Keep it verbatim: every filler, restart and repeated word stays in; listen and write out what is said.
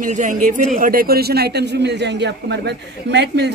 मिल जाएंगे, फिर decoration items भी मिल जाएंगे आपको हमारे पास, मैट मिल।